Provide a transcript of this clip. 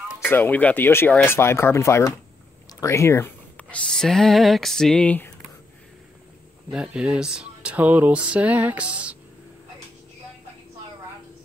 So we've got the Yoshi RS5 carbon fiber right here. Sexy. That is total sex.